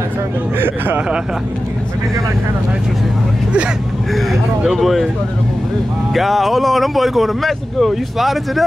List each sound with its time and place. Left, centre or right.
0.6 s speech: right
4.1 s speech: centre
6.1 s speech: centre